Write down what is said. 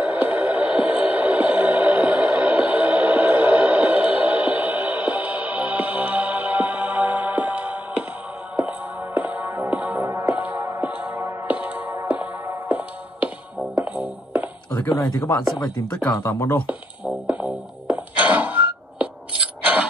Ở game này thì các bạn sẽ phải tìm tất cả 8 món đồ.